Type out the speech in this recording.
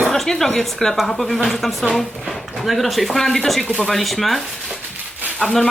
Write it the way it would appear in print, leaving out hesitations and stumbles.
Strasznie drogie w sklepach, a powiem wam, że tam są za grosze. I w Holandii też je kupowaliśmy. A w